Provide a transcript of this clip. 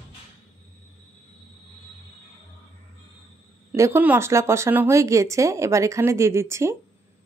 দেখুন মশলা কষানো হয়ে গিয়েছে। এবার এখানে দিয়ে দিচ্ছি।